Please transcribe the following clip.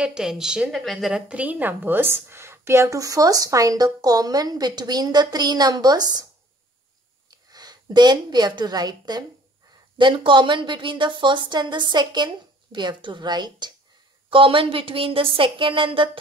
Attention that when there are three numbers, we have to first find the common between the three numbers. Then we have to write them. Then common between the first and the second, we have to write. Common between the second and the